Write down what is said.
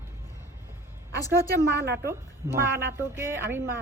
আজকে হচ্ছে মা নাটক। মা নাটকে আমি মা।